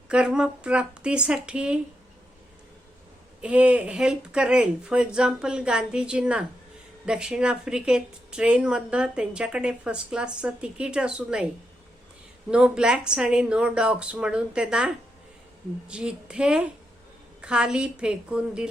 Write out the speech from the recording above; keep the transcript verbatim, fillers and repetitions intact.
कर्मप्राप्तीसाठी हे हेल्प करेल. For example, गांधीजींना दक्षिण आफ्रिकेत ट्रेनमधनं त्यांच्याकडे फर्स्ट क्लासचं तिकीट असू नये, नो ब्लॅक्स आणि नो डॉग्स म्हणून त्यांना जिथे खाली फेकून दिलं.